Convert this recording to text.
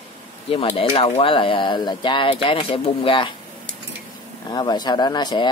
Chứ mà để lâu quá là trái nó sẽ bung ra. Và sau đó nó sẽ.